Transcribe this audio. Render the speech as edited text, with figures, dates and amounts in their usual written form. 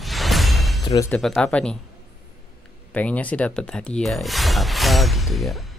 Terus dapat apa nih? Pengennya sih dapat hadiah apa gitu ya.